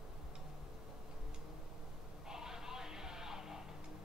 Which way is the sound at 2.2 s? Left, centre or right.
Centre.